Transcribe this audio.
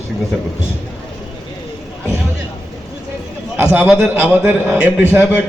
Signature করতেছি। আচ্ছা, আমাদের এমডি সাহেব।